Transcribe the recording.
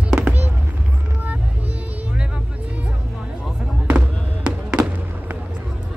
On lève un peu tout, ça on voit rien.